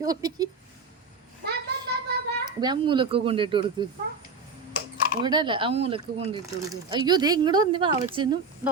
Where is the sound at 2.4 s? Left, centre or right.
Centre.